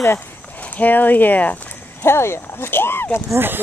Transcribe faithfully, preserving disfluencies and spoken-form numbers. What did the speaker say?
Hell yeah. Hell yeah.